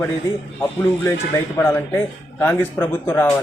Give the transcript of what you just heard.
పడేది అప్పులు ఊబిలోంచి బయటపడాలంటే కాంగ్రెస్ ప్రభుత్వం రావాలి.